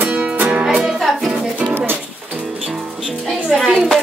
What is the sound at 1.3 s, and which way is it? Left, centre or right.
Music, right.